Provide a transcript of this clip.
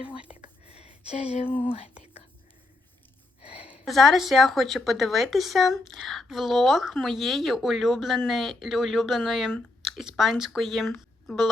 Животика. Ще животика. Зараз я хочу подивитися влог моєї улюбленої іспанської.